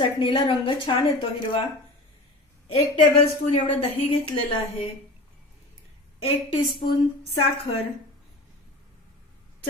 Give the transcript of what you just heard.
चटणीला रंग छान येतो हिरवा. 1 टेबलस्पून एवढं दही घेतलेलं आहे. 1 टीस्पून साखर.